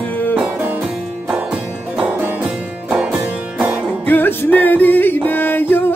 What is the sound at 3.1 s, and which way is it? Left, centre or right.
Music, right.